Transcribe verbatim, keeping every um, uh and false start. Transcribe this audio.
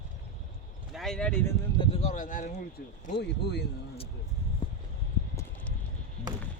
ഞാൻ അതിനടിയിൽ നിന്നിട്ട് കുറെ നേരം വിളിച്ചു, പോയി പോയി എന്ന് പറഞ്ഞിട്ട്.